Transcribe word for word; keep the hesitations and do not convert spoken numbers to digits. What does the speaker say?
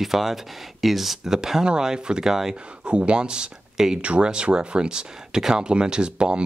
Five is the Panerai for the guy who wants a dress reference to complement his bomb.